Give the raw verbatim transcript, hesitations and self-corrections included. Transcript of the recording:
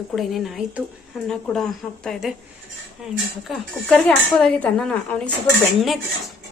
ಕೂಡ ಇನ್ನೇನಾಯಿತು, ಅನ್ನ ಕೂಡ ಹಾಕ್ತಾಯಿದೆ. ಆ್ಯಂಡ್ ಇವಾಗ ಕುಕ್ಕರ್ಗೆ ಹಾಕ್ಬೋದಾಗಿತ್ತು ಅನ್ನನ. ಅವನಿಗೆ ಸ್ವಲ್ಪ ಬೆಣ್ಣೆ.